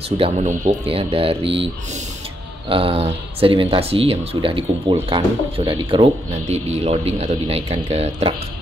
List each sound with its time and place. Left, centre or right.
0.2 s speech: right
2.7 s speech: right